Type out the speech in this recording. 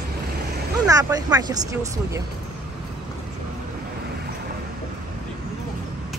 Ну, на парикмахерские услуги.